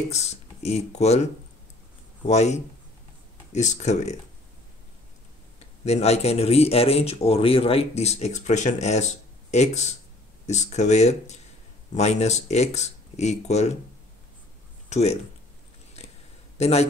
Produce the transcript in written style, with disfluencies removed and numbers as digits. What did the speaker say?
X equal y square. Then I can rearrange or rewrite this expression as x square minus x equal 12. Then I